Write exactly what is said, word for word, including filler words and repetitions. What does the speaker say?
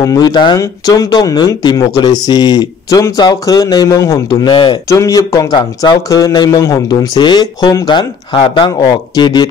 มือดังจุ่มต้งหนึ่งดิโมคราซีจุ่มเจ้าคือในเมืองห่มตุ่มแน่จุ่มยิบกองกลางเจ้าคือในเมืองห่มตุ่มเสโฮมกันหาตั้งออกเกดิด